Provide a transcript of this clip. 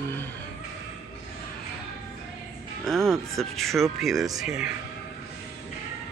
Oh, there's a true peelers here.